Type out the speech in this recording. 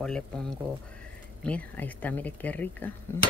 Le pongo, mira, ahí está, mire qué rica.